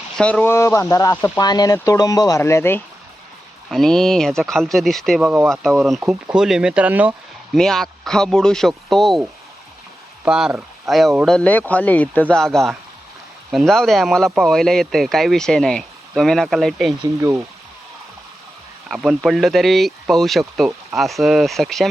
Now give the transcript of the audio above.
सर्व बांधारा असं पाण्याने तोडंब भरल्या ते आणि ह्याचं खालचं दिसतंय बघा वातावरण. खूप खोल आहे मित्रांनो, मी अख्खा बुडू शकतो पार, एवढं लय खोल आहे इथं जागा. पण जाऊ द्या, मला पोहायला येतं, काही विषय नाही. तुम्ही नका लय टेन्शन घेऊ, आपण पडलं तरी पाहू शकतो असं सक्षम.